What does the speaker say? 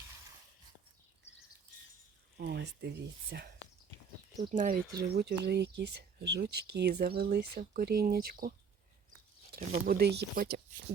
Ось дивіться. Тут навіть живуть уже якісь жучки, завелися в коріннячку. Треба буде її потім.